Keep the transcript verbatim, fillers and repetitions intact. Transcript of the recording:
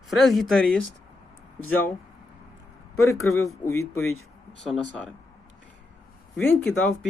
Фрез-гітаріст взяв, перекривив у відповідь Сонасари. Він кидав.